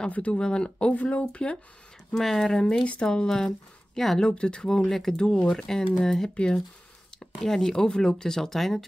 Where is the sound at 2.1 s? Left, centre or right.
Centre.